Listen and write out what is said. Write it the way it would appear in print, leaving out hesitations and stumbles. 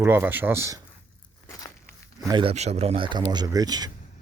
Królowa szos. Najlepsza brona, jaka może być.